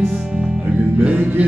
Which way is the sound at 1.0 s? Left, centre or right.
Right.